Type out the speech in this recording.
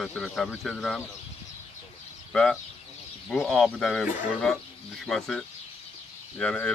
Təbrik edirəm və bu abidənin burada düşməsi, yəni.